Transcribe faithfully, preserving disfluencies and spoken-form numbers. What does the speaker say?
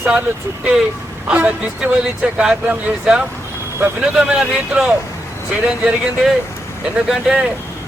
సార్లు చుట్టి ఆమె దిష్టి వదిలించే కార్యక్రమం చేశాం. ఒక వినూతమైన రీతిలో చేయడం జరిగింది. ఎందుకంటే.